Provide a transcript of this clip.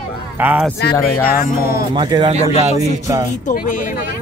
Ah, sí, la regamos. Más que dan delgadita.